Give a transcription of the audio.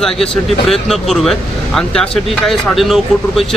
जागेसाठी प्रयत्न करूयात आणि त्यासाठी काही 9.5 कोटी रुपयाची.